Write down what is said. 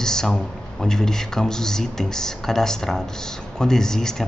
Posição, onde verificamos os itens cadastrados. Quando existem.